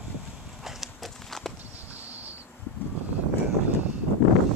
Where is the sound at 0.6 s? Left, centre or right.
Centre.